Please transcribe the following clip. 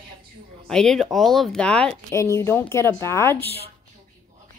I did all of that and you don't get a badge?